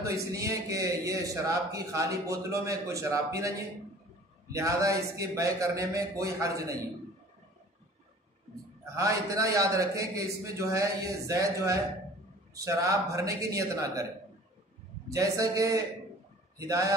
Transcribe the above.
तो इसलिए कि ये शराब की खाली बोतलों में कोई शराब भी नहीं है, लिहाजा इसके बै करने में कोई हर्ज नहीं है। हाँ, इतना याद रखें कि इसमें जो है ये ज़ैद जो है शराब भरने की नियत ना करे, जैसा कि हिदाया।